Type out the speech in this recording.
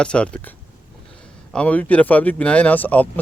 Artık. Ama bir prefabrik bina en az 60.